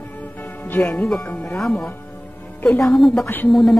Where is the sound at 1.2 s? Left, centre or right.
Left.